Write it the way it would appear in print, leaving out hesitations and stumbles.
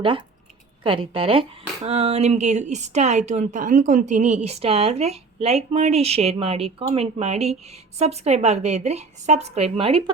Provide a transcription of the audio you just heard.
ಕರೀತಾರೆ. ನಿಮಗೆ ಇದು ಇಷ್ಟ ಆಯಿತು ಅಂತ ಅಂದ್ಕೊತೀನಿ. ಇಷ್ಟ ಆದರೆ ಲೈಕ್ ಮಾಡಿ, ಶೇರ್ ಮಾಡಿ, ಕಾಮೆಂಟ್ ಮಾಡಿ. ಸಬ್ಸ್ಕ್ರೈಬ್ ಆಗದೇ ಇದ್ದರೆ ಸಬ್ಸ್ಕ್ರೈಬ್ ಮಾಡಿ.